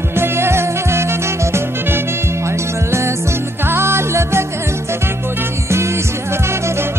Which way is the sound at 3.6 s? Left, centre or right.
Right.